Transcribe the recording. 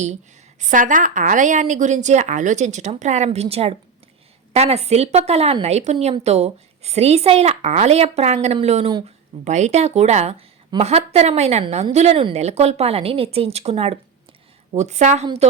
సదా ఆలయాన్ని గురించే ఆలోచించటం ప్రారంభించాడు. తన శిల్పకళా నైపుణ్యంతో శ్రీశైల ఆలయ ప్రాంగణంలోనూ బయట కూడా మహత్తరమైన నందులను నెలకొల్పాలని నిశ్చయించుకున్నాడు. ఉత్సాహంతో.